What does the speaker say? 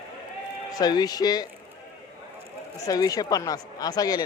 2600, 2650 असा गेलेला.